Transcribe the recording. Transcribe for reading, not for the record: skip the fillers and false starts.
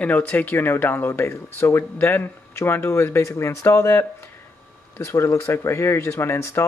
And it'll take you and it'll download basically. So then what you want to do is basically install that. This is what it looks like right here. You just want to install.